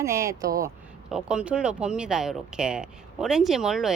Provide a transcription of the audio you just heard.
안에 또 조금 둘러봅니다. 이렇게 오렌지 멀로.